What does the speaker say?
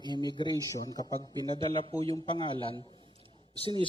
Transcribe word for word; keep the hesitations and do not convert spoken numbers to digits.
Immigration, kapag pinadala po yung pangalan, sinis